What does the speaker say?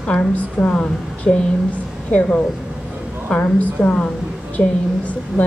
Armstrong James Harold. Armstrong James.